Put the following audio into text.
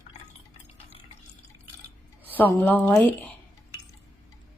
200